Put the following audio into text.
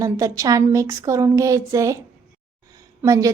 नंतर छान मिक्स करून घ्यायचे, म्हणजे.